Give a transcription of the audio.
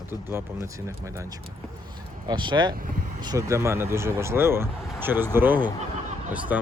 А тут два повноцінних майданчика. А ще, що для мене дуже важливо, через дорогу ось там.